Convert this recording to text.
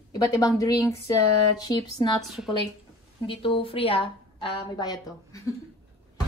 Iba't ibang drinks, chips, nuts, chocolate. Hindi to free ah. May bayad to.